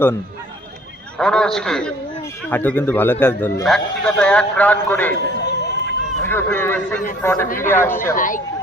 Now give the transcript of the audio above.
মনোজকে। হাঁটু কিন্তু ভালো ক্যাচ ধরলো। ব্যক্তিগত 1 রান করে ধীরে ধীরে রেসিং স্পটে ফিরে আসছে।